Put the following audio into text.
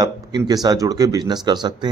आप इनके साथ जुड़ के बिजनेस कर सकते हैं।